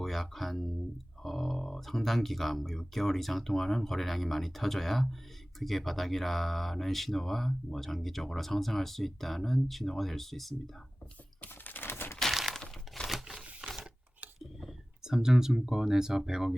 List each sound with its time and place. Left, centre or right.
0.0 s speech: centre
11.6 s a sound: left
12.3 s breaking: centre
13.1 s typewriter: centre
14.3 s speech: centre